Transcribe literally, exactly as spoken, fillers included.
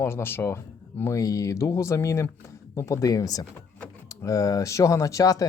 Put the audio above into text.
Можна, що ми і дугу замінимо. Ну, подивимося. Е, з чого почати?